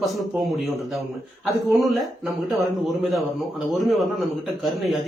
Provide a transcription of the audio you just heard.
போக முடியும்ன்றதுதான் உண்மை. அதுக்கு ஒன்றும் இல்லை, நம்ம கிட்ட வரணும் ஒருமை தான் வரணும். அந்த ஒருமை வரணும், நம்ம கிட்ட கருணை.